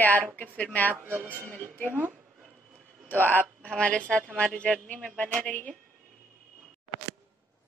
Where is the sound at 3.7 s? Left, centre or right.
Centre.